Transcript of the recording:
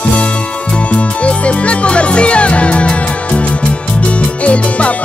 Ese Flaco García, el papá.